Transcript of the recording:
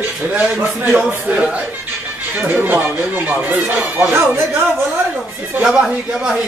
Ele é MC Beyoncé. Nego malo, nego malo. Não, legal, vai lá, irmão. E a barriga, e a barriga?